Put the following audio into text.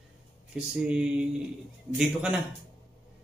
Kasi dito ka na.